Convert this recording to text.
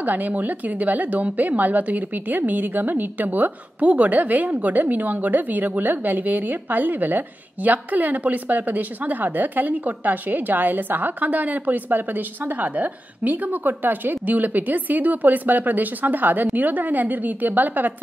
ගණේමුල්ල, කිරිඳිවැල, දොම්පේ, මල්වතු හිරිපිටිය, මීරිගම, නිට්ටඹුව, පූගොඩ, වේයන්ගොඩ, මිනුවන්ගොඩ, වීරගුල, වැලිවේරිය, පල්ලෙවල, යක්කල යන පොලිස් බල ප්‍රදේශ සඳහාද, කැලණි කොට්ටාශයේ ජාඇල සහ කඳාන යන පොලිස් බල ප්‍රදේශ සඳහාද, මීගමුව කොට්ටාශයේ දිවුලපිටිය, සීදුව පොලිස් බල ප්‍රදේශ සඳහාද නිරෝධායන ඇඳිරි නීතිය බලපැවැත්වේ.